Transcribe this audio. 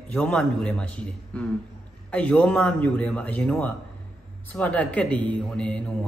ရောမမြို့ထဲမှာရှိတယ်။အဲ့ရောမမြို့ထဲမှာအရင်တော့စပါတာကက်တွေဟိုနေတော့